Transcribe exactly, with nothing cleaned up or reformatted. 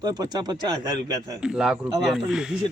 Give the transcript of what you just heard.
તો પચાસ પચાસ હજાર રૂપિયા થાય. હવે લાખ રૂપિયા. આપણે લીધી છે.